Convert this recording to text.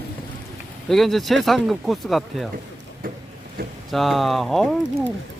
여기 이제 최상급 코스 같아요. 자, 어이구.